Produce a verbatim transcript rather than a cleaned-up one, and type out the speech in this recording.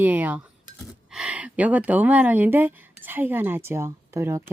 이에요. 이것도 오만 원인데 차이가 나죠. 또 이렇게.